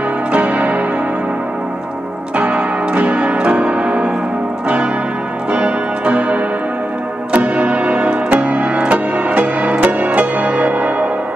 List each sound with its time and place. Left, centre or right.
0.3 s music: right
2.3 s music: right
5.5 s music: right